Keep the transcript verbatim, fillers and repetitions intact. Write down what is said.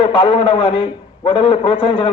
పాల్గొనడం కానీ, గొడ్డలు ప్రోత్సహించడం.